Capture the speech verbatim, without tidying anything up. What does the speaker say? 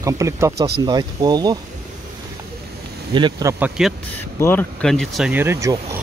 Комплектациясын да айтып коелу. Электропакет бар, кондиционери жок.